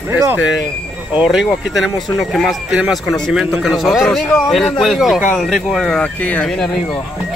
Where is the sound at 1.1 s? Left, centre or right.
Centre.